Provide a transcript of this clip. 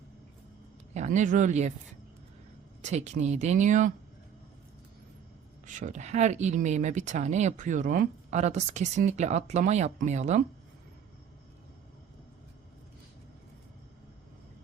Yani rölyef tekniği deniyor. Şöyle her ilmeğime bir tane yapıyorum. Arada kesinlikle atlama yapmayalım.